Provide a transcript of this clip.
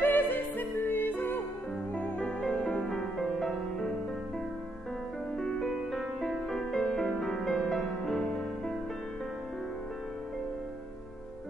Baisers s'épuiseront.